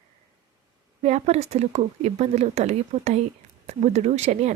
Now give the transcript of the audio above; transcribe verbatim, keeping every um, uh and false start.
వ్యాపారస్తులకు ఇబ్బందులు తొలగిపోతాయి. బుధుడు శని.